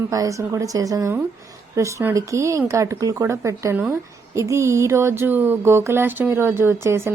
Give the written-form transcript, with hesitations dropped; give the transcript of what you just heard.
పాయసం కూడా చేశాను కృష్ణుడికి. ఇంకా అటుకులు కూడా పెట్టాను. ఇది ఈరోజు గోకులాష్టమి రోజు చేసిన.